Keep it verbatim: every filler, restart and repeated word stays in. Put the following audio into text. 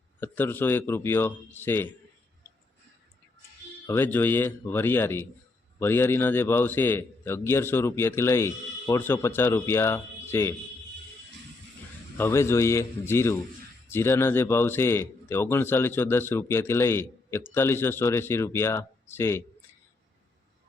સત્તરસો એક રૂપિયો છે. હવે જોઈએ વરિયાળી. વરિયાળીના જે ભાવ છે તે અગિયારસો રૂપિયાથી લઈ સોળસો પચાસ રૂપિયા છે. હવે જોઈએ જીરું. જીરાના જે ભાવ છે તે ઓગણચાલીસો દસ રૂપિયાથી લઈ એકતાલીસો ચોર્યાસી રૂપિયા છે.